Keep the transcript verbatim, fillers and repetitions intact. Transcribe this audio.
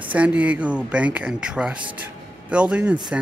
San Diego Bank and Trust building in San